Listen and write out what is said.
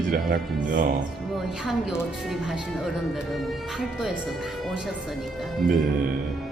않았군요. 뭐 향교 출입하신 어른들은 팔도에서 다 오셨으니까. 네.